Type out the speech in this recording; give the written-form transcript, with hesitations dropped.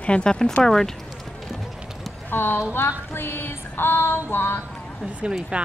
Hands up and forward. All walk, please. All walk. This is going to be fast.